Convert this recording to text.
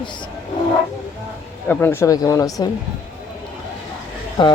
আপনারা সবাই কেমন আছেন?